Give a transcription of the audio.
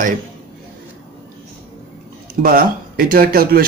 বা এটা ক্যালকুলেশন।